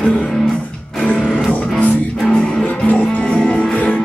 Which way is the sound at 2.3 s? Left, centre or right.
Left.